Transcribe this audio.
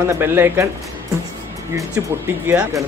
Bell icon ഇടിച്ചു പൊട്ടിക്കുക.